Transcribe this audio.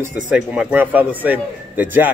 Used to say, when my grandfather said, the jock.